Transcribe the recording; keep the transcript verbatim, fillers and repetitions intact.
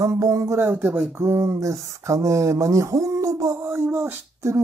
何本ぐらい打てばいくんですかね。まあ、日本の場合は知ってる。